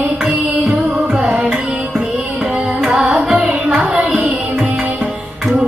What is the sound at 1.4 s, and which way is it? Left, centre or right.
Music, centre.